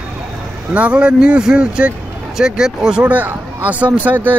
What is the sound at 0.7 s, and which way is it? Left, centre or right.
Speech, centre.